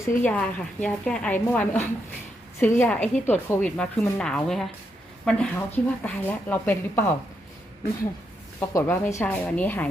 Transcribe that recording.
ซื้อยาค่ะ ยาแก้ไอเมื่อวานไม่ออกซื้อยาไอที่ตรวจโควิดมาคือมันหนาวไงคะ มันหนาวคิดว่าตายแล้ว เราเป็นหรือเปล่า ปรากฏว่าไม่ใช่วันนี้หาย